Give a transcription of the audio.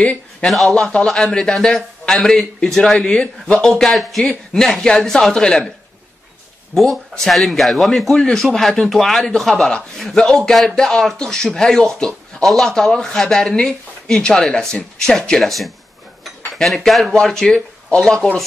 Yəni Allah Taala əmr edəndə əmri icra eləyir və o qəlb ki, nəh gəldisə artıq eləmir. Bu səlim qəlb. Və min kulli şubhətin tuaridu xəbara. Və o qəlbdə artıq şübhə yoxdur. Allah Taala'nın xəbərini inkar eləsin, şəkk eləsin. Yəni qəlb var ki, Allah qorusun.